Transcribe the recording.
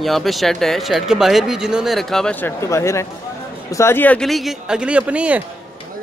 यहाँ पे शेड है, शेड के बाहर भी जिन्होंने रखा हुआ है, शेड के बाहर है। उस्ताद जी अगली अपनी है।